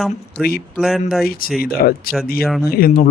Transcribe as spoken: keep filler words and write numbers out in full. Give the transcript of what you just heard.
Pre പ്ലാൻഡായി ചെയ്ത ചതിയാണ് എന്നുള്ള.